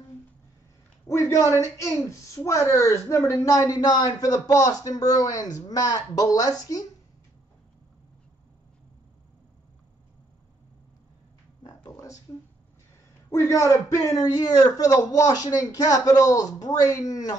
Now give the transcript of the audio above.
We've got an inked sweaters, number to 99 for the Boston Bruins, Matt Beleskey. Matt Beleskey. We've got a banner year for the Washington Capitals, Braden